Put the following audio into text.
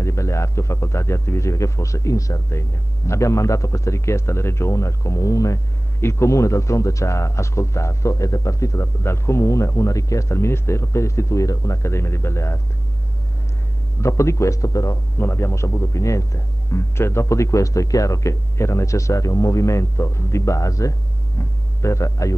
Di Belle Arti o facoltà di arti visive che fosse in Sardegna. Abbiamo mandato questa richiesta alle regioni, al comune. Il comune d'altronde ci ha ascoltato ed è partita dal comune una richiesta al Ministero per istituire un'Accademia di Belle Arti. Dopo di questo però non abbiamo saputo più niente. Cioè dopo di questo è chiaro che era necessario un movimento di base per aiutare.